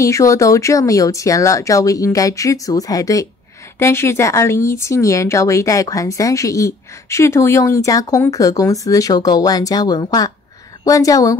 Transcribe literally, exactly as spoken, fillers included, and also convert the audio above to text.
理说都这么有钱了，赵薇应该知足才对。但是在二零一七年，赵薇贷款三十亿，试图用一家空壳公司收购万家文化。万家文。